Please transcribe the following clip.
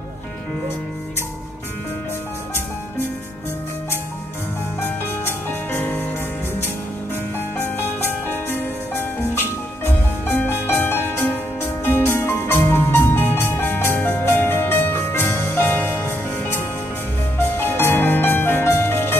(no speech)